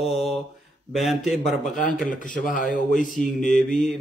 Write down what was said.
Oo beentay barbaqaanka la kashabahayo way siigneebi.